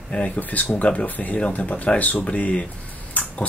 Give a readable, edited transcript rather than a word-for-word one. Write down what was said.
Que eu fiz com o Gabriel Ferreira há um tempo atrás sobre